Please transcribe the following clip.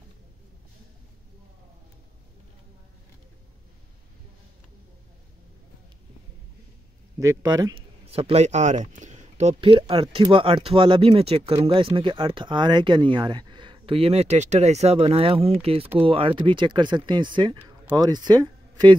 देख पा रहे हैं सप्लाई आ रहा है। तो फिर अर्थ वाला भी मैं चेक करूंगा इसमें कि अर्थ आ रहा है क्या नहीं आ रहा है। तो ये मैं टेस्टर ऐसा बनाया हूँ कि इसको अर्थ भी चेक कर सकते हैं इससे और इससे फेज।